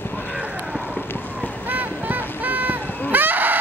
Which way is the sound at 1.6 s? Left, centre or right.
Right.